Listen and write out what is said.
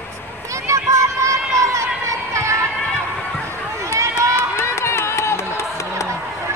Sinne vaan Lennolle sitten! Hienoa! Hyvä aloitus!